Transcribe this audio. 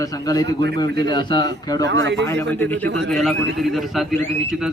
संघाला इथे गुण मिळवून दिले असा खेळाडू आपल्याला पाहायला मिळतो. निश्चितच याला कोणीतरी जर साथ दिली तर निश्चितच.